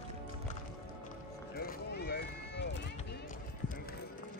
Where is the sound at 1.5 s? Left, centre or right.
Left.